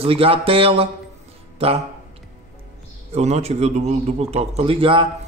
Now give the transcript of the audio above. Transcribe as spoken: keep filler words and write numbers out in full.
Desligar a tela, tá? Eu não tive o duplo, duplo toque para ligar.